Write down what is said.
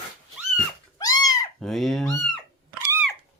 Oh yeah.